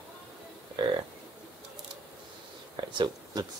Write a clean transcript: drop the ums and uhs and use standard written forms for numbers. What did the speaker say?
Alright, so let's